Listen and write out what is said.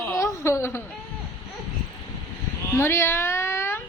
Mariam.